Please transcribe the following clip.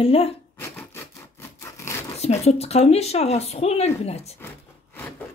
الله. سمعتوا التقرميشه راه سخونة البنات.